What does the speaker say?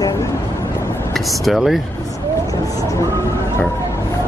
Castelli?